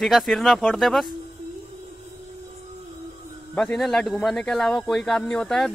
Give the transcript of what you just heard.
किसी का सिर ना फोड़ दे बस। बस इन्हें लट घुमाने के अलावा कोई काम नहीं होता है।